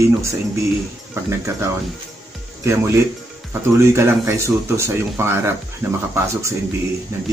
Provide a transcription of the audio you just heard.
Sa NBA pag nagkataon. Kaya muli, patuloy ka lang, Kai Sotto, sa iyong pangarap na makapasok sa NBA.